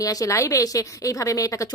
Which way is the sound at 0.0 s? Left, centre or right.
Left.